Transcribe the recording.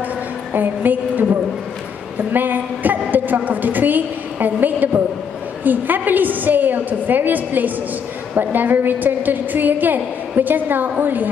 And make the boat. The man cut the trunk of the tree and made the boat. He happily sailed to various places, but never returned to the tree again, which has now only